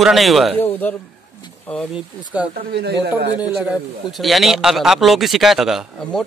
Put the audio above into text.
पूरा नहीं हुआ है। उधर अभी उसका मोटर भी नहीं लगा है, कुछ। यानी अब आप लोगों की शिकायत होगा।